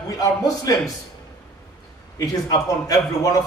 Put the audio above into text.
We are Muslims. It is upon every one of